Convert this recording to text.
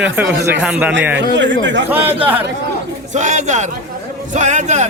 বলছে খানদানি আয়। 6000, 6000, 6000।